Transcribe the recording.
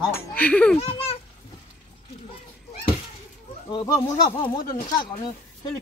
Phoj muab zoj, phoj muab rau nws saj kom nws thiaj li.